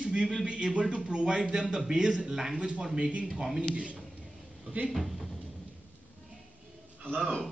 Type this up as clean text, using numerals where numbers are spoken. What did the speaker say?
We will be able to provide them the base language for making communication. Okay? Hello.